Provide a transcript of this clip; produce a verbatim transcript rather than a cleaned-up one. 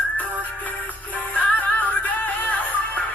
날아오르게.